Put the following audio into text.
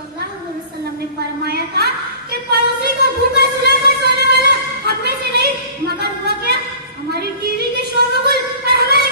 वसल्लम ने फरमाया था कि पड़ोसी को भूखा सुलाकर सोने वाला हम में से नहीं, मगर हुआ क्या, हमारी टीवी के शोर गुल और हमारे।